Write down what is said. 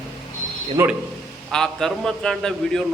ನೋಡಿ, ಆ ಕರ್ಮಕಾಂಡ ವಿಡಿಯೋ.